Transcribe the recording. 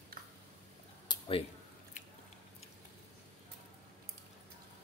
Wih.